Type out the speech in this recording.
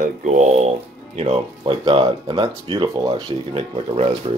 Go all, you know, like that. And that's beautiful, actually. You can make like a raspberry.